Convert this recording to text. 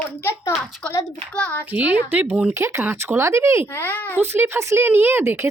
বোনকে কাঁচকলা দেবো, কি তুই বোনকে কাঁচকলা দিবি? হ্যাঁ। ফুসলি ফাসলি নিয়ে দেখে।